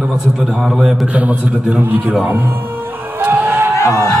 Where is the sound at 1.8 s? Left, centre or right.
Right.